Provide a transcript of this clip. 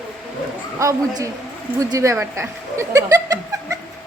ও বুঝছি বুঝছি ব্যাপারটা।